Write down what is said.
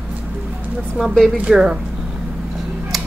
That's my baby girl.